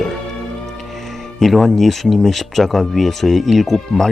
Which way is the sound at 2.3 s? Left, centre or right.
Centre.